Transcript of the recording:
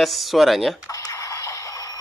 Tes suaranya.